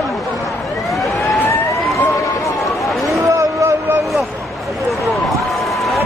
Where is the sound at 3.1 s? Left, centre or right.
Right.